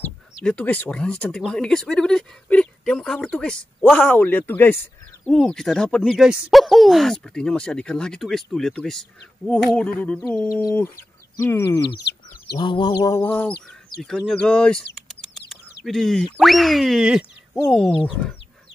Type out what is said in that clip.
Lihat tuh guys, warnanya cantik banget ini guys. Widih, widih, widih, dia mau kabur tuh guys. Wow, lihat tuh guys. Kita dapat nih guys. Wah, sepertinya masih ada ikan lagi tuh guys. Tuh lihat tuh guys. Wow, duh, duh, duh, duh. Wow, wow, wow, wow. Ikannya guys. Widih, widih.